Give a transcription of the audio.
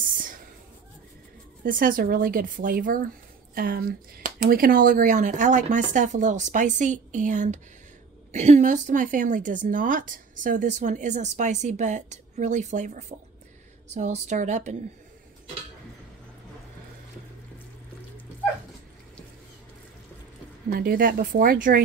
This has a really good flavor, and we can all agree on it. I like my stuff a little spicy, and most of my family does not, so this one isn't spicy, but really flavorful. So I'll start up and I do that before I drain.